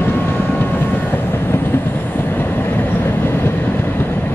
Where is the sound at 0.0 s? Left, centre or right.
Left.